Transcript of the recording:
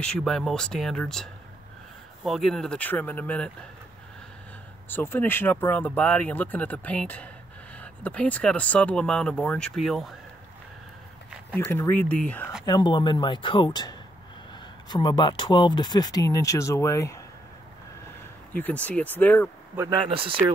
Issue by most standards. Well, I'll get into the trim in a minute. So finishing up around the body and looking at the paint, the paint's got a subtle amount of orange peel. You can read the emblem in my coat from about 12 to 15 inches away. You can see it's there, but not necessarily.